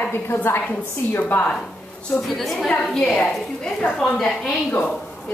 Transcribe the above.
Because I can see your body. So if you end up, yeah, if you end up on that angle,